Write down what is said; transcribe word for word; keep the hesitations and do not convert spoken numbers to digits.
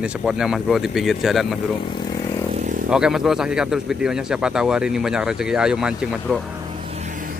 Ini spotnya Mas Bro di pinggir jalan Mas Bro. Oke Mas Bro, saksikan terus videonya, siapa tahu hari ini banyak rezeki. Ayo mancing Mas Bro.